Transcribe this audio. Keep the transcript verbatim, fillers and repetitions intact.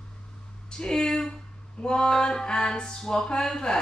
Two, one, and swap over.